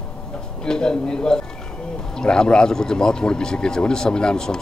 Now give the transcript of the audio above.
त्यो त निर्वाचन। र हाम्रो आजको चाहिँ महत्त्वपूर्ण विषय के छ भने संविधान।